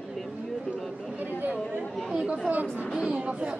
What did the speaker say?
Il est mieux de leur donner le corps ou bien Ko few.